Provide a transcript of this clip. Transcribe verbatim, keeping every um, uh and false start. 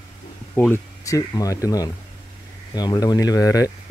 പൊളിച്ച് മാറ്റുന്നതാണ്. നമ്മളുടെ മുന്നിൽ വേറെ.